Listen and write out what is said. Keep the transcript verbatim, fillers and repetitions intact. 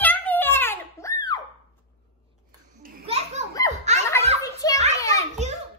Champion! Woo! Let's go. Woo! I'm the hide and seek champion. You.